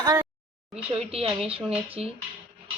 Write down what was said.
বিষয়টি আমি শুনেছি।